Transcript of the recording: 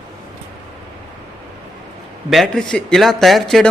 Batteries ఇలా తయారు చేయడం.